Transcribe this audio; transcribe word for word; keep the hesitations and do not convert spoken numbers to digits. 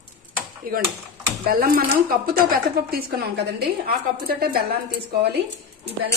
ఇగోండి బెల్లం మనం కప్పుతో పెసరపప్పు తీసుకున్నాం కదండి, ఆ కప్పుతోటే బెల్లాన్ని తీసుకోవాలి. ఈ బెల్లం.